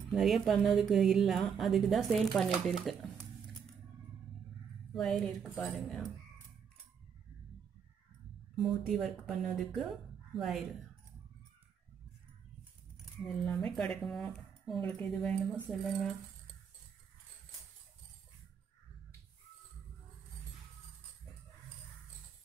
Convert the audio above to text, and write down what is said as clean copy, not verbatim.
நிறைய பண்ணதுக்கு இல்லை, அதுக்கு தான் சேல் பண்ணிட்டு இருக்கு. வயர் இருக்குது பாருங்கள், மோத்தி ஒர்க் பண்ணதுக்கு வயரு எல்லாமே கிடைக்குமா? உங்களுக்கு எது வேணுமோ சொல்லுங்கள்.